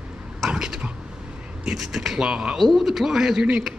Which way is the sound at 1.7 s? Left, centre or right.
Centre.